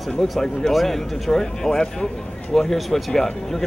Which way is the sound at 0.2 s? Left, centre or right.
Centre.